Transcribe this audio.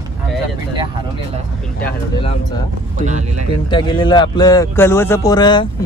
आमचा पिंट्या हरवलेला. पिंट्या हरवलेला आमचा. पिंट्या गेलेलं आपलं कलवचं पोरं.